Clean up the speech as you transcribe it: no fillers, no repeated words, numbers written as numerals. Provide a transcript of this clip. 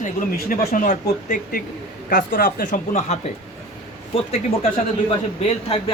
এগুলো মেশিনে বসানো আর প্রত্যেকটি কাজ করা আপনার সম্পূর্ণ হাতে। প্রত্যেকটি বোরকার সাথে দুই পাশে বেল্ট থাকবে।